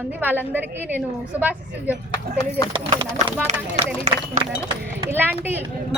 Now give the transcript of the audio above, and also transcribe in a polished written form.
ఉంది. వాళ్ళందరికీ నేను శుభాశీస్సులు తెలియజేసుకుంటున్నాను, శుభాకాంక్షలు తెలియజేసుకుంటున్నాను. ఇలాంటి.